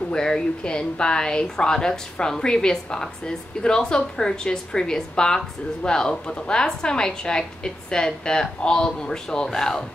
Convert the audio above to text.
where you can buy products from previous boxes. You could also purchase previous boxes as well, but the last time I checked, it said that all of them were sold out.